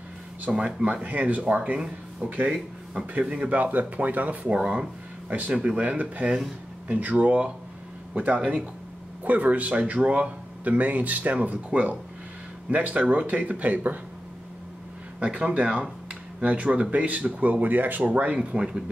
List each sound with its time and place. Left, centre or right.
0.5 s speech: centre
1.0 s speech: right; by 3.1 s centre
3.2 s speech: right
4.6 s speech: centre
9.2 s speech: right
15.1 s speech: right